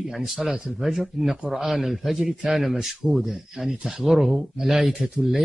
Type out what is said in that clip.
يعني صلاة الفجر، إن قرآن الفجر كان مشهودا، يعني تحضره ملائكة الليل.